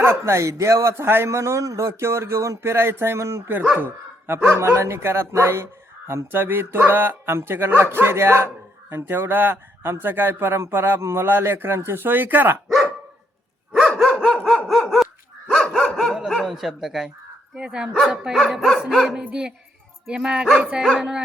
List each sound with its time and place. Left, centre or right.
0.0 s a man's voice: right
3.4 s speech: right
4.5 s a man's voice: right
12.6 s dog: centre
14.0 s dog: centre
14.7 s dog: centre
17.5 s speech: centre